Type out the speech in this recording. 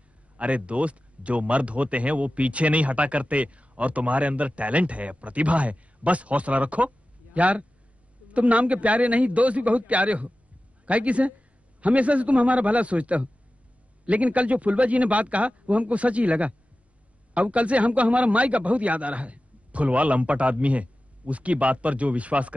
अरे दोस्त, जो मर्द होते हैं वो पीछे नहीं हटा करते, और तुम्हारे अंदर टैलेंट है, प्रतिभा है, बस हौसला रखो। यार तुम नाम के प्यारे नहीं, दोस्त भी बहुत प्यारे हो। काहे किसे हमेशा से तुम हमारा भला सोचते हो, लेकिन कल जो फुलवा जी ने बात कहा वो हमको सच ही लगा। अब कल से हमको हमारा माई का बहुत याद आ रहा है। फुलवा लंपट आदमी है, उसकी बात पर जो विश्वास।